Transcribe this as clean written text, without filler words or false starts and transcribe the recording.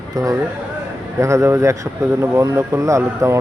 হবে। দেখা যাবে যে এক সপ্তাহের জন্য বন্ধ করলে আলুর দাম।